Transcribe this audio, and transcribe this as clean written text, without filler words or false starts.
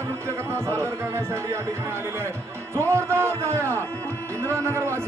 नृत्यकथा सादर करण्यासाठी या ठिकाणी आलेले आहेत. जोरदार टाळ्या इंदिरानगर वासी.